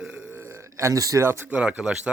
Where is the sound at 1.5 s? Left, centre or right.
Centre.